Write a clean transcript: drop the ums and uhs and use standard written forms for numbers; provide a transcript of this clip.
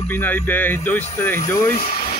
Subindo aí BR 232.